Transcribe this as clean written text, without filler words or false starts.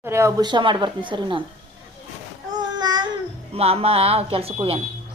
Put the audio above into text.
ಸರಿ, ಅವ ಬುಷ ಮಾಡಿ ಬರ್ತೀನಿ. ಸರಿ, ನಾನು ಮಾಮ ಕೆಲ್ಸಕ್ಕೆ ಹೋಗ್ಯಾನ.